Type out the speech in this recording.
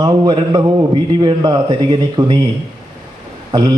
നാവ് വരണ്ടഹോ ഭീതി വേണ്ട തരികനിക്കു നീ.